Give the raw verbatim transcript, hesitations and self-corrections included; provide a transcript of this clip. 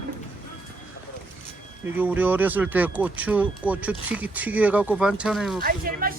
이게 우리 어렸을 때 고추 고추 튀기 튀기 해갖고 반찬 해 먹던.